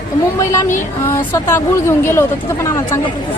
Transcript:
तर मुंबईला आम्ही स्वतः गुळ घेऊन गेलो होतो, तिथं पण आम्हाला चांगला प्रतिसाद.